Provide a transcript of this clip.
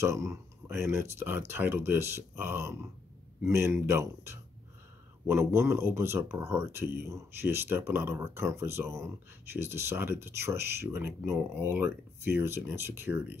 Something, and it's I titled this, Men Don't. When a woman opens up her heart to you, she is stepping out of her comfort zone. She has decided to trust you and ignore all her fears and insecurities.